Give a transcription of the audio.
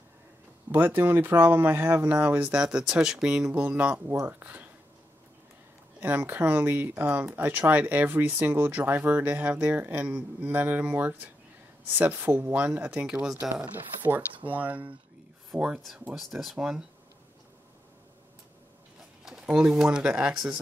But the only problem I have now is that the touchscreen will not work. And I'm currently, I tried every single driver they have there and none of them worked, except for one. I think it was the fourth one. Fourth was this one. Only one of the axes.